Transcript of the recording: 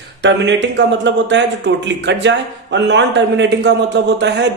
Terminating का मतलब होता है जो टोटली कट जाए, और नॉन टर्मिनेटिंग का मतलब होता है।